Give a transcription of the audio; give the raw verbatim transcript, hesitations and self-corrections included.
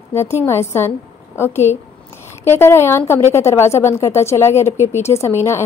Nothing my son. Okay कहकर अयान कमरे का दरवाज़ा बंद करता चला गया, जबकि पीछे समीना।